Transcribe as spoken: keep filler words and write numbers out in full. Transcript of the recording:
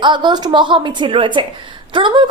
August মহামিছিল রয়েছে। তৃণমূল।